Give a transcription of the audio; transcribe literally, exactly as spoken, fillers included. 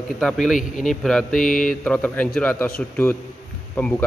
Kita pilih ini berarti throttle angle atau sudut pembukaan.